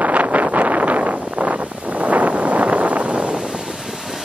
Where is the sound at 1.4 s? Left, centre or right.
Right.